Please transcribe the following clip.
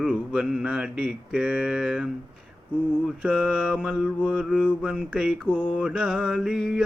ஒருவன் அடிக்க கூசாமல் ஒருவன் கை கோடாலி.